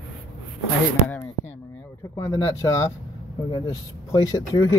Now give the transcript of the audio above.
I hate not having a cameraman. We took one of the nuts off. We're going to just place it through here.